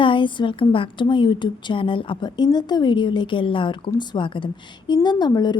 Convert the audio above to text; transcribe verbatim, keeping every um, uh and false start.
Guys, welcome back to my YouTube channel. അപ്പോൾ ഇന്നത്തെ വീഡിയോയിലേക്ക് എല്ലാവർക്കും സ്വാഗതം. ഇന്നും നമ്മളൊരു